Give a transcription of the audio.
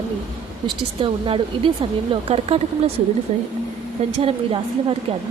సృష్టిస్తూ ఉన్నాడు. ఇదే సమయంలో కర్కాటకంలో సూర్యుడి సంచారం ఈ రాశుల వారికి.